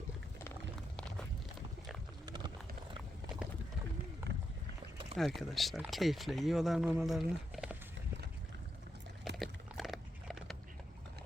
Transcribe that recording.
Arkadaşlar keyifle yiyorlar mamalarını.